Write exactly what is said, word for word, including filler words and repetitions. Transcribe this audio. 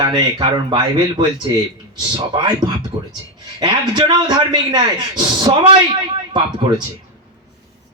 জানে, কারণ বাইবেল বলছে সবাই পাপ করেছে, একজনাও ধার্মিক নাই, সবাই পাপ করেছে।